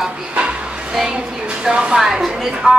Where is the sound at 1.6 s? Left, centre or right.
Centre.